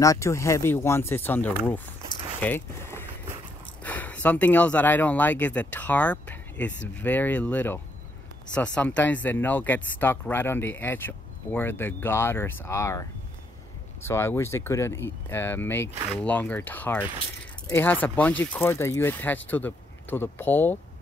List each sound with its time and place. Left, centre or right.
0.0 s speech: centre
1.6 s a sound: centre
3.8 s speech: centre
14.0 s speech: centre